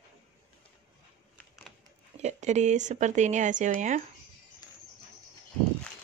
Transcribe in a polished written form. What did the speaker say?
Ya, jadi seperti ini hasilnya.